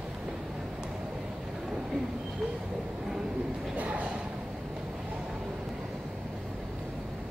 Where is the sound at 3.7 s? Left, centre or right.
Right.